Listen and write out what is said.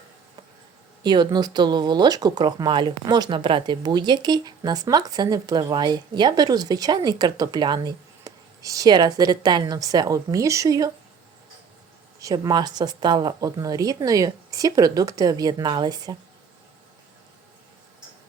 І 1 столову ложку крохмалю. Можна брати будь-який, на смак це не впливає. Я беру звичайний картопляний. Ще раз ретельно все обмішую, щоб маса стала однорідною, всі продукти об'єдналися.